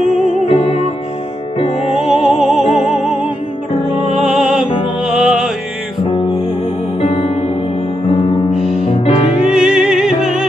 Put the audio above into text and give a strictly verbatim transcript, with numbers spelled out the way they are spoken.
Ombra mai fu.